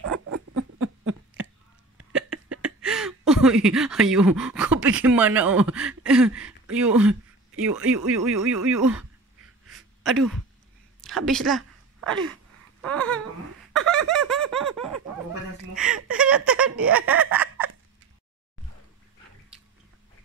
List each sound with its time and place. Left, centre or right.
0.0 s rodents: right
2.1 s speech: centre
9.7 s a sound: centre
12.8 s babbling: centre
13.7 s fowl: centre
15.7 s a sound: centre